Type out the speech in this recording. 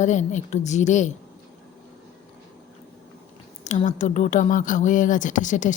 পারেন একটু জিরে। আমার তো ডোটা মাখা হয়ে গেছে ঠেসে ঠেসে।